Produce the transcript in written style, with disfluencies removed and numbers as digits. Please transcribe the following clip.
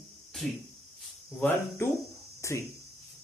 3, 1 2 3।